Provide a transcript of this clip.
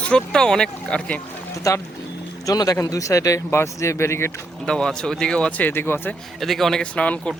স্রোতটা অনেক আর কি। তো তার জন্য দেখেন দুই সাইডে বাস দিয়ে ব্যারিকেড দেওয়া আছে, ওইদিকেও আছে এদিকেও আছে। এদিকে অনেকে স্নান।